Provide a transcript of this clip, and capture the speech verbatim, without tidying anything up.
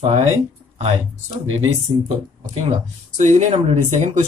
Five i. So very simple, ஓகேங்களா? So இதுலேயே நம்மளுடைய செகண்ட் கொஸ்டின்.